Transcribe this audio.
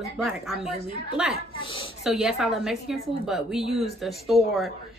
Black. I'm mainly black. So yes, I love Mexican food, but we use the store.